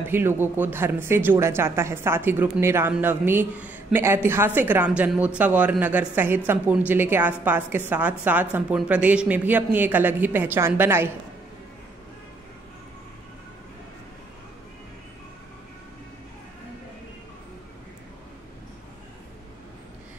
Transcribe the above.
भी लोगों को धर्म से जोड़ा जाता है। साथ ही ग्रुप ने रामनवमी में ऐतिहासिक राम जन्मोत्सव और नगर सहित संपूर्ण जिले के आसपास के साथ साथ संपूर्ण प्रदेश में भी अपनी एक अलग ही पहचान बनाई है।